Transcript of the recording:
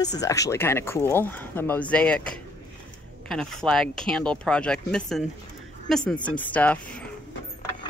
This is actually kind of cool. The mosaic kind of flag candle project, missing some stuff.